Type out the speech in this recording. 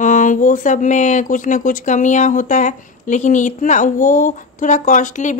वो सब में कुछ ना कुछ कमियां होता है, लेकिन इतना वो थोड़ा कॉस्टली।